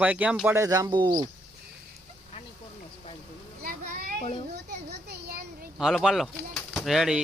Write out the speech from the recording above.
ભાઈ, કેમ પડે જાંબુ? હાલો પાલો, રેડી.